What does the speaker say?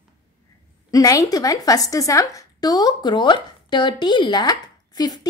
Ninth one, first sum 2 crore 30 lakh 50.